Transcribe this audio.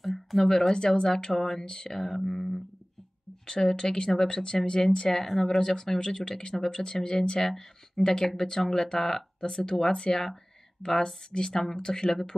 nowy rozdział zacząć, czy jakieś nowe przedsięwzięcie, nowy rozdział w swoim życiu, czy jakieś nowe przedsięwzięcie. I tak jakby ciągle ta sytuacja Was gdzieś tam co chwilę wypływa.